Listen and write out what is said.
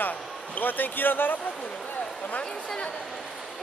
Agora tem que ir andar à procura. Também?